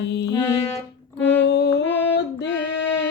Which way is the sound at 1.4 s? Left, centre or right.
Left.